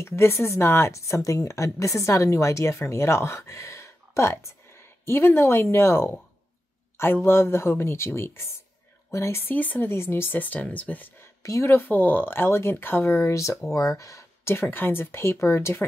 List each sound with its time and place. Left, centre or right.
0.0 s a woman's voice: left
7.2 s a woman's voice: left
11.4 s a woman's voice: left